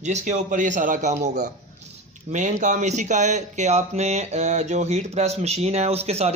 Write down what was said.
जिसके ऊपर ये सारा काम होगा। मेन काम इसी का है कि आपने जो heat press machine है उसके साथ।